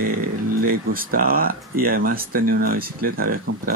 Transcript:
Le gustaba y además tenía una bicicleta, había comprado.